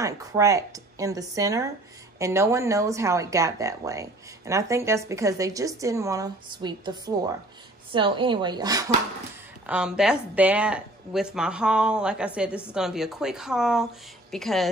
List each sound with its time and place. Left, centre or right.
0.0 s speech: centre
9.7 s a woman's voice: centre